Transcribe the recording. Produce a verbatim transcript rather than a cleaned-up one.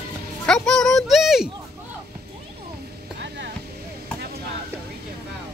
Help out on D. I know. Help him out.